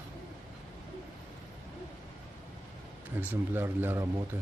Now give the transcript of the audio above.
Экземпляр для работы.